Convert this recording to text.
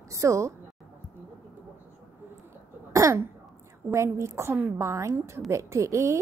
So, when we combine vector A